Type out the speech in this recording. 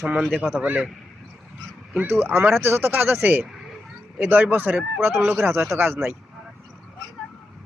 সম্মান দিয়ে কথা বলে। কিন্তু আমার হাতে যত কাজ আছে এই 10 বছরে পুরাতন লোকের হাতে এত কাজ নাই।